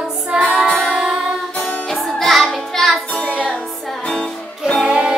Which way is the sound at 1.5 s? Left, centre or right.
Left.